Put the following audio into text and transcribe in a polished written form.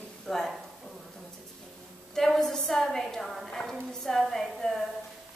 Like, oh, I don't know how to explain it. There was a survey done, and in the survey, the